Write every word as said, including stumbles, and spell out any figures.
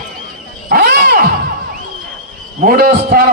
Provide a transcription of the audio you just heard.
ఆ! మూడో స్థానం.